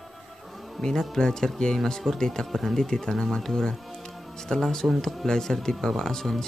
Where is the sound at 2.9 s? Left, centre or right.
Centre.